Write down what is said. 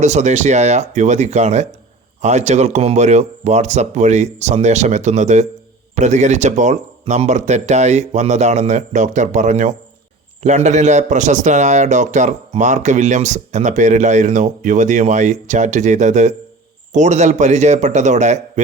സ്വദേശിയായ യുവതിക്കാണ് ആഴ്ചകൾക്ക് മുമ്പൊരു വാട്സപ്പ് വഴി സന്ദേശമെത്തുന്നത്. പ്രതികരിച്ചപ്പോൾ നമ്പർ തെറ്റായി വന്നതാണെന്ന് ഡോക്ടർ പറഞ്ഞു. ലണ്ടനിലെ പ്രശസ്തനായ ഡോക്ടർ മാർക്ക് വില്യംസ് എന്ന പേരിലായിരുന്നു യുവതിയുമായി ചാറ്റ് ചെയ്തത്. കൂടുതൽ പരിചയപ്പെട്ടതോടെ.